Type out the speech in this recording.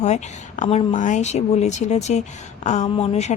হয়। আমার মা এসে বলেছিল যে মনসা।